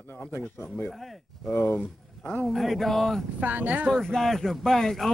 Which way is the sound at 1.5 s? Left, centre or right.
Left.